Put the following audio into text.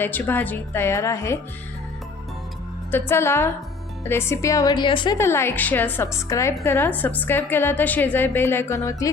भाजी तयार आहे. तर चला, रेसिपी आवडली असेल तर like, share, subscribe करा. सबस्क्राईब केला तर शेजारी बेल आयकॉनवर क्लिक.